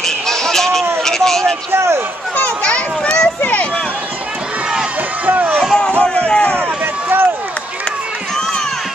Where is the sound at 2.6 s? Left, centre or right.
Left.